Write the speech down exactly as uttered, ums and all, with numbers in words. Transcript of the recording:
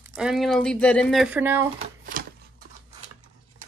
I'm gonna leave that in there for now.